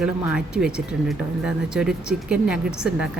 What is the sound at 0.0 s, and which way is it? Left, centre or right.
Speech, centre.